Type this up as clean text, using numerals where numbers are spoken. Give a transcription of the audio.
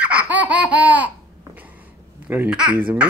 Are you teasing me?